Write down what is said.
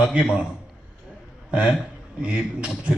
ഭാഗ്യമാണ്. ഈ.